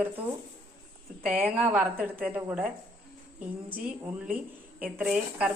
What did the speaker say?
ചേർത്തു. തേങ്ങ വറുത്തെടുത്തതിന്റെ കൂടെ ഇഞ്ചി, ഉള്ളി, ഇത്രയും.